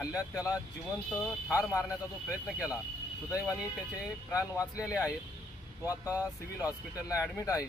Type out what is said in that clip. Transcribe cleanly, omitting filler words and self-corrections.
हल्ल्यात त्याला जिवंत ठार मारण्याचा जो प्रयत्न केला, सुदैवाने त्याचे प्राण वाचलेले आहेत. तो आता सिव्हिल हॉस्पिटलला ॲडमिट आहे.